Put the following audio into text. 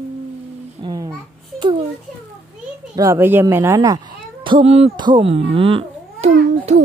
Ừ. Rồi bây giờ mẹ nói nè, thum thủm. Thum thủm.